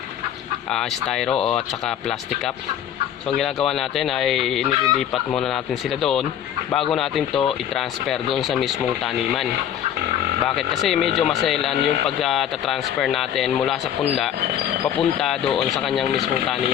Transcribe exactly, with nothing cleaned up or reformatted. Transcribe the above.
uh, styro o at saka plastic cup. So ang ginagawa natin ay inililipat muna natin sila doon bago natin to i-transfer doon sa mismong taniman. Bakit? Kasi medyo maselan yung pag-transfer natin mula sa punla papunta doon sa kanyang mismong taniman.